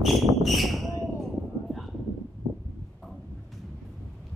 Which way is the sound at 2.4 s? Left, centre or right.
Right.